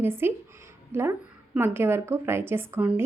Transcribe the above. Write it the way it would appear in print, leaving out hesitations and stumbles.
వేసి ఇలా మగ్గే వరకు ఫ్రై చేసుకోండి.